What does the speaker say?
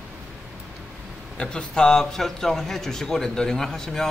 F스탑 설정해 주시고 렌더링을 하시면.